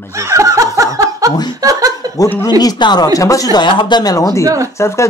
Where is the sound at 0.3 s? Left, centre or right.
Right.